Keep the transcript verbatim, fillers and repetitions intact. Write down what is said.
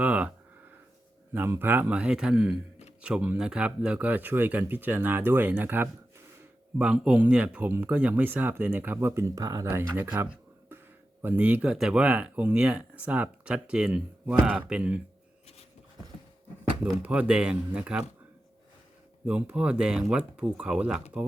ก็ นำพระมาให้ท่านชมนะครับ แล้วก็ช่วยกันพิจารณาด้วยนะครับ บางองค์เนี่ยผมก็ยังไม่ทราบเลยนะครับว่าเป็นพระอะไรนะครับ วันนี้ก็แต่ว่าองค์เนี้ยทราบชัดเจนว่าเป็น หลวงพ่อแดงนะครับ หลวงพ่อแดงวัดภูเขาหลักเพราะ